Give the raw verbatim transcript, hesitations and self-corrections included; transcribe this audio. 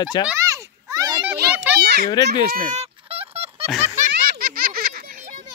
अच्छा, favourite batsman.